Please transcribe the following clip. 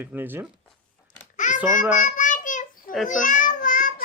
Defneciğim. Sonra Efendim?